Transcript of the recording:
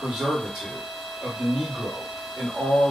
Preservative of the Negro in all.